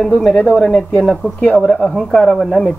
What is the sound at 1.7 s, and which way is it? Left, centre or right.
Speech, centre.